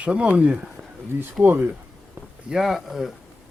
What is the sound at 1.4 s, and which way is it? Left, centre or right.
Speech, right.